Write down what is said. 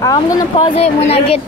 I'm going to pause it when I get